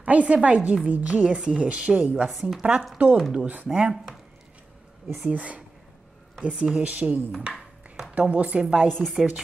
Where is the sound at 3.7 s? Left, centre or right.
Centre.